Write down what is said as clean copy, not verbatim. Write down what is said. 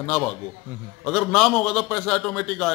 ना भागो। अगर नाम होगा तो पैसा ऑटोमेटिक आएगा।